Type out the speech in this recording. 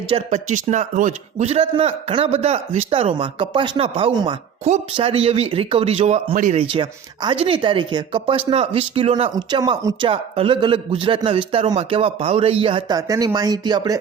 2025ના રોજ ગુજરાતના ઘણા બધા વિસ્તારોમાં કપાસના ભાવમાં ખૂબ સારી એવી રિકવરી જોવા મળી રહી છે. આજની તારીખે કપાસના 20 કિલોના ઊંચામાં ઊંચા અલગ અલગ ગુજરાતના વિસ્તારોમાં કેવા ભાવ રહ્યા હતા તેની માહિતી આપણે.